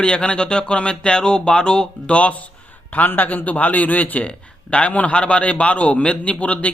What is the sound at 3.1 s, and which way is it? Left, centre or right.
Speech, left.